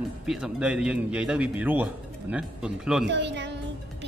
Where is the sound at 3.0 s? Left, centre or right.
Right.